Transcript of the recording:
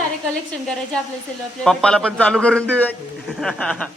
अरे, कलेक्शन करायचे आपल्या सिल्वर. पप्पाला पण चालू करून देऊया.